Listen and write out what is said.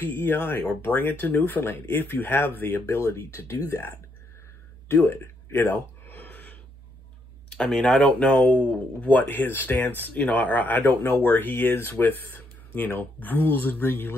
PEI or bring it to Newfoundland. If you have the ability to do that, do it, you know. I mean, I don't know what his stance, you know, I don't know where he is with, you know, rules and regulations.